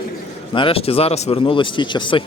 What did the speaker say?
Нарешті зараз вернулись ті часи.